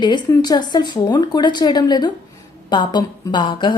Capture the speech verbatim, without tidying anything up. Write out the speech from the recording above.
Days నుంచి అస్సలు phone కూడా చేయడం లేదు. పాపం బాగా.